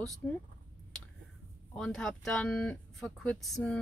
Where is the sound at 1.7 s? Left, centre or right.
Centre.